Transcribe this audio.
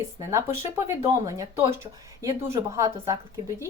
Напиши повідомлення тощо. Є дуже багато закликів до дії.